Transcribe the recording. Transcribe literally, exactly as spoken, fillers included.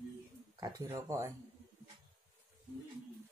Gak duwe rokok ae.